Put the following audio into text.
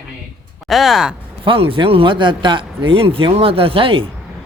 เออ ฟังเสียงหัวตะตะได้ยินเสียงมอเตอร์ไซค์